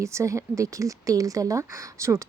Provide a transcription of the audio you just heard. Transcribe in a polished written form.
देखील तेल त्याला सुटतं.